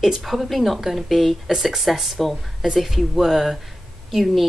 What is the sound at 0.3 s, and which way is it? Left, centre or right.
Speech, centre.